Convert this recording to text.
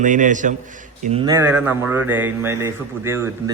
വന്നതിന് ശേഷം ഇന്നേ വരെ നമ്മളൊരു day in my life പുതിയ വീട്ടിന്റെ.